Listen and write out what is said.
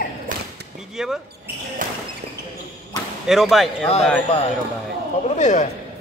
Biji apa? Aerobike, Aerobike. Aerobike. 40 lebih eh?